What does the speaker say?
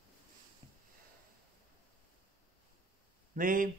Nee.